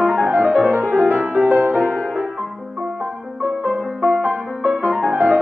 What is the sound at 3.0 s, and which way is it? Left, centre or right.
Music, right.